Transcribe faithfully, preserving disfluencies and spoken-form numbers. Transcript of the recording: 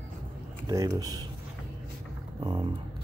Davis. Um,